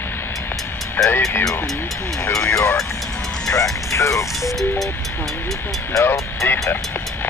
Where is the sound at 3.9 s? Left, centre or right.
Left.